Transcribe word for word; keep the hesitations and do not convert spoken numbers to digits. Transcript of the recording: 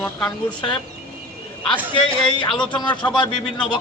কানগুর সাহেব। আজকে এই আলোচনা সভায় বিভিন্ন।